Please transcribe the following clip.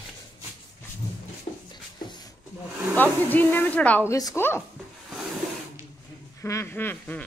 तो आपके जीने में चढ़ाओगे इसको?